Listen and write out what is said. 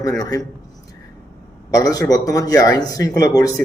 রহিম। বাংলাদেশের বর্তমান যে আইন শৃঙ্খলা পরিস্থিতি।